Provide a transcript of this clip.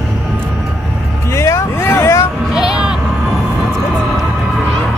Pierre? Pierre?